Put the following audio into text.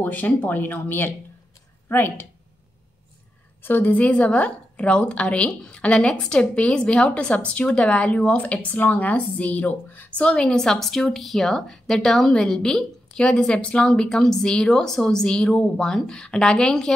Quotient polynomial, right? So this is our Routh array, and the next step is we have to substitute the value of epsilon as 0. So when you substitute here, the term will be, here this epsilon becomes 0, so 0, 1, and again here